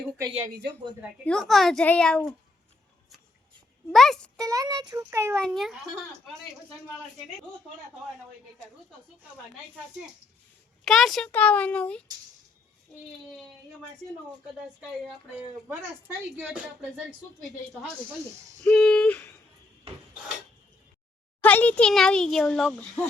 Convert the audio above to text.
હુકાઈ આવી જો ગોદરા કે. લોકો જઈ આવું બસ તલાને જ હુકાઈવાની. હા, ઘણાય વજનવાળા છે ને. રૂ થોડા થવાના હોય બેટા, રૂ તો સુકાવા નાખ્યા છે. કા સુકાવાનો હોય? એ એમાં છે ને કદાચ કાંઈ આપણે વરસ થઈ ગયો એટલે આપણે જરીક સૂકવી દઈએ તો સારું ભલે. ફરીથી આવી ગયો લોગ.